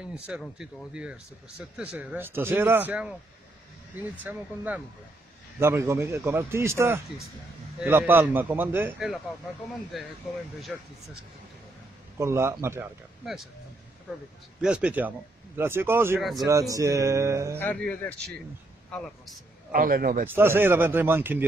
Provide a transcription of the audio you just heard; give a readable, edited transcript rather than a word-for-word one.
Ogni sera un titolo diverso per 7 sere. Stasera? Iniziamo con Damocle. Damocle come artista, e la Palma Comandè. E la Palma Comandè come invece artista scrittore. Con la matriarca. Ma esattamente, proprio così. Vi aspettiamo. Grazie Cosimo, grazie. Arrivederci alla prossima. Alle 9:30. Stasera vedremo anche in diretta.